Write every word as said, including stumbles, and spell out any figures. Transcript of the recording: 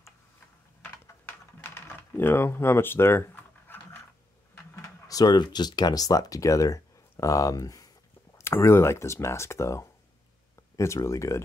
You know, not much there. Sort of just kind of slapped together. Um, I really like this mask, though. It's really good.